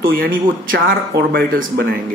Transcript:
तो यानी वो चार ऑर्बिटल्स बनाएंगे।